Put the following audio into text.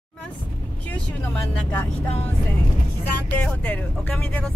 ます。九州の真ん中、日田温泉喜山亭ホテルおかみでございます。